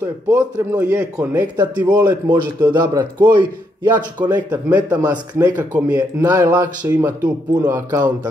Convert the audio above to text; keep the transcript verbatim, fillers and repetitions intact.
Što je potrebno je konektati wallet, možete odabrati koji. Ja ću konektat MetaMask, nekako mi je najlakše, ima tu puno akaunta.